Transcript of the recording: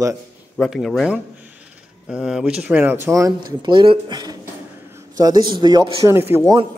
That wrapping around. We just ran out of time to complete it. So this is the option if you want.